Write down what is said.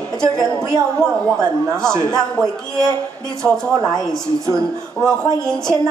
就人不要忘本了哈，毋通袂记得你初初来的时阵，我们欢迎千。